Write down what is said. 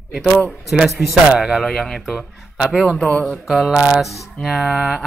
Itu jelas bisa kalau yang itu. Tapi untuk kelasnya.